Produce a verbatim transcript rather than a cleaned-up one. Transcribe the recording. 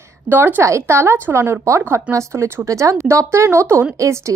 দরজায় তালা ঝোলানোর পর ঘটনাস্থলে ছুটে যান দপ্তরের নতুন এসডি।